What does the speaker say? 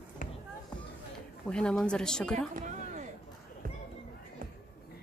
وهنا منظر الشجرة.